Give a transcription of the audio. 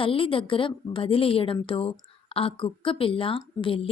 తల్లి దగ్గర వదిలేయడంతో ఆ కుక్క పిల్ల వెళ్ళి.